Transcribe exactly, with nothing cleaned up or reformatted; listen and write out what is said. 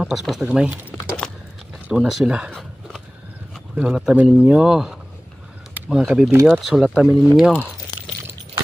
Paspas na gamay. Ito na sila. Uy, hulatamin ninyo. Mga kabibiyot, hulatamin ninyo.